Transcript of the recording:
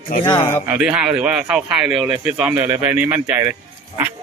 ที่ห้าครับ เอาที่ห้าก็ถือว่าเข้าค่ายเร็วเลยฟิตซ้อมเร็วเลยไฟต์นี้มั่นใจเลยอ่ะ